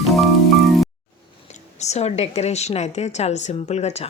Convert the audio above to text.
So decoration అయితే చాలా సింపుల్గా.